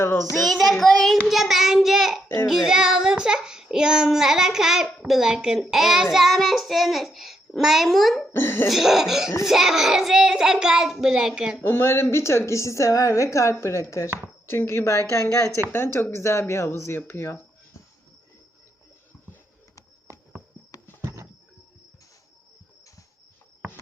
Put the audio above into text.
Olacak Suyu da koyunca bence güzel olursa yorumlara kalp bırakın. Eğer sevmezseniz maymun, severseniz de kalp bırakın. Umarım birçok kişi sever ve kalp bırakır. Çünkü Berken gerçekten çok güzel bir havuz yapıyor.